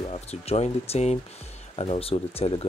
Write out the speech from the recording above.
You have to join the team, and also the Telegram.